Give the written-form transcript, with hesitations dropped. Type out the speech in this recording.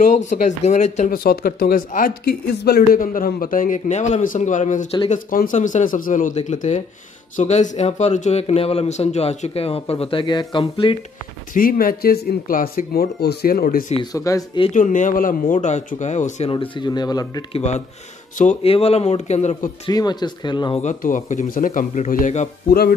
लोग so guys हमारे channel पर स्वागत करता हूँ। गाइस आज की इस वाले वीडियो के अंदर हम बताएंगे एक नया वाला मिशन के बारे में। तो चलिए गाइस कौन सा मिशन है सबसे पहले वो देख लेते हैं। सो गाइस यहाँ पर जो एक नया वाला मिशन जो आ चुका है वहाँ पर बताया गया है complete 3 matches in classic mode Ocean Odyssey. So guys ये जो नया वाला मोड आ चुका है ओशियन ओडिसी, जो नया वाला अपडेट के बाद, सो ये वाला मोड के अंदर आपको 3 मैचेस खेलना होगा तो आपका जो मिशन है कंप्लीट हो जाएगा। पूरा।